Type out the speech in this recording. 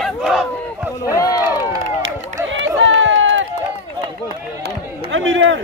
Emire.